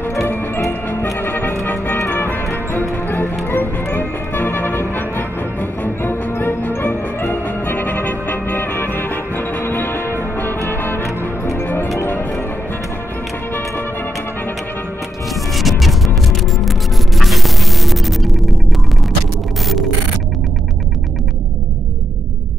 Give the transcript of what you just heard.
(no speech)